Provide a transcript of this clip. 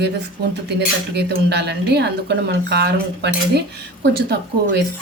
అయితే స్పూన్తో తినేటట్టుగా అయితే ఉండాలండి. అందుకని మనం కారం ఉప్పు అనేది కొంచెం తక్కువ.